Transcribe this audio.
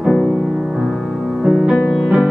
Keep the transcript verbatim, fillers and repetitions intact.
(no speech)